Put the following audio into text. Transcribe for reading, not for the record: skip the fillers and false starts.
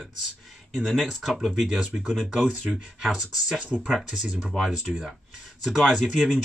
In the next couple of videos, we're going to go through how successful practices and providers do that. So guys, if you have enjoyed